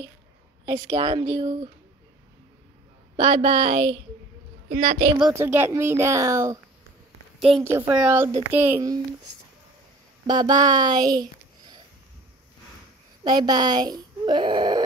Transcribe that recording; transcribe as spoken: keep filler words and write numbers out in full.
I scammed you. Bye-bye. You're not able to get me now. Thank you for all the things. Bye-bye. Bye-bye.